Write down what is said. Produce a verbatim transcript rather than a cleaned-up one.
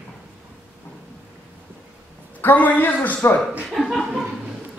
В коммунизм, что ли?